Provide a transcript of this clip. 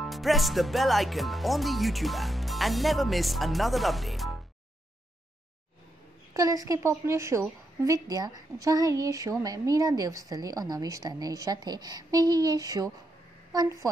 Press the bell icon on the YouTube app and never miss another update. Colors के popular show विद्या, जहां ये show में मीरा देवस्थली और नवीश तनेजा थे, वहीं ये शो।